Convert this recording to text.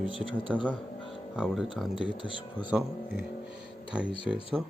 유지를 하다가 아무래도 안 되겠다 싶어서 다이소에서.